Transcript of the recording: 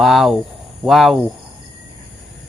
Wow.